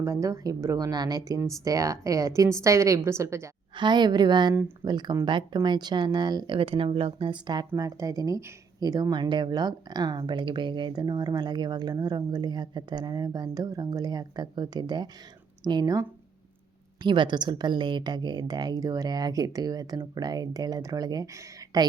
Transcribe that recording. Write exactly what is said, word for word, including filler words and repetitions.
ಬಂದು ಇಬ್ರಿಗೂ ನಾನೇ ತಿನ್ನಿಸ್ದೆ. ತಿನ್ನಿಸ್ತಾ ಇದ್ದರೆ ಇಬ್ಬರು ಸ್ವಲ್ಪ ಜಾ Hi everyone, welcome back to my channel. ಇವತ್ತಿನ ವ್ಲಾಗ್ನ ಸ್ಟಾರ್ಟ್ ಮಾಡ್ತಾಯಿದ್ದೀನಿ. ಇದು ಮಂಡೇ ವ್ಲಾಗ್. ಬೆಳಗ್ಗೆ ಬೇಗ ಎದ್ದು ನಾರ್ಮಲಾಗಿ ಯಾವಾಗಲೂ ರಂಗೋಲಿ ಹಾಕೋ ಥರನೇ ಬಂದು ರಂಗೋಲಿ ಹಾಕ್ತಾ ಕೂತಿದ್ದೆ. ಏನು ಇವತ್ತು ಸ್ವಲ್ಪ ಲೇಟಾಗಿ ಎದ್ದೆ, ಐದೂವರೆ ಆಗಿತ್ತು ಇವತ್ತು ಕೂಡ ಎದ್ದೇಳೋದ್ರೊಳಗೆ. ಟೈಮ್.